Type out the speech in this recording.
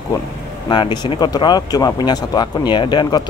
Akun. Nah, di sini Koturalk cuma punya satu akun ya, dan